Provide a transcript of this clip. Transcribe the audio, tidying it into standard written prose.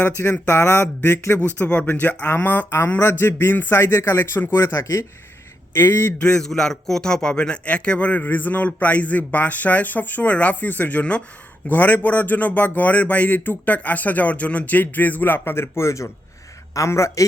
যারা ছিলেন তারা দেখলে বুঝতে পারবেন যে আমরা যে বিন সাইদের কালেকশন করে থাকি, এই ড্রেসগুলো আর কোথাও পাবে না। একেবারে রিজনেবল প্রাইসে বাসায় সবসময় রাফ ইউজের জন্য, ঘরে পরার জন্য বা ঘরের বাইরে টুকটাক আসা যাওয়ার জন্য যেই ড্রেসগুলো আপনাদের প্রয়োজন, আমরা এই।